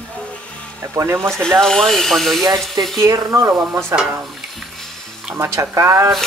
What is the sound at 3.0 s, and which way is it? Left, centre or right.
Speech, right.